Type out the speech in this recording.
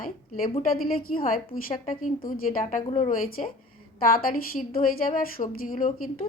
লেবুটা দিলে কি হয়, পুঁই শাকটা কিন্তু যে ডাঁটাগুলো রয়েছে তাড়াতাড়ি সিদ্ধ হয়ে যাবে আর সবজিগুলোও কিন্তু।